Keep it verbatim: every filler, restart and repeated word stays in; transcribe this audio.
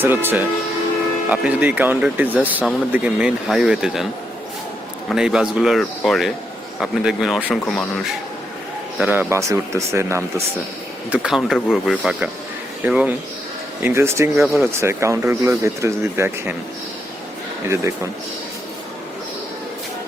হচ্ছে আপনি যদি এই কাউন্টারটি জাস্ট সামনের দিকে মেইন হাইওয়েতে যান, মানে এই বাসগুলোর পরে আপনি দেখবেন অসংখ্য মানুষ, তারা বাসে উঠতেছে, নামতেছে, কিন্তু কাউন্টার পুরোপুরি ফাঁকা। এবং ইন্টারেস্টিং ব্যাপার হচ্ছে কাউন্টারগুলোর ভেতরে যদি দেখেন, এই যে দেখুন।